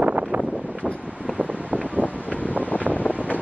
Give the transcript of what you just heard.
(no speech)